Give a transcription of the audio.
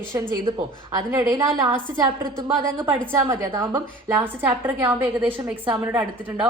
ചെയ്ത് പോകും. അതിനിടയിൽ ആ ലാസ്റ്റ് ചാപ്റ്റർ എത്തുമ്പോൾ അതങ്ങ് പഠിച്ചാൽ മതി. അതാകുമ്പം ലാസ്റ്റ് ചാപ്റ്റർ ഒക്കെ ആകുമ്പോൾ ഏകദേശം എക്സാമിനോട് അടുത്തിട്ടുണ്ടാവും.